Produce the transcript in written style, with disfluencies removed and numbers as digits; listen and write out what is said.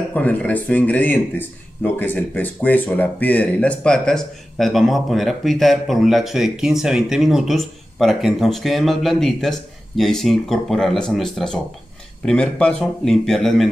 Con el resto de ingredientes, lo que es el pescuezo, la piedra y las patas, las vamos a poner a pitar por un lapso de 15 a 20 minutos para que nos queden más blanditas y ahí sí incorporarlas a nuestra sopa. Primer paso, limpiar las.